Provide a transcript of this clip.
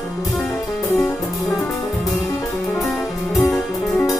(no speech)